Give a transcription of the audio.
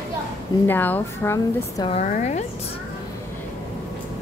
Now from the start.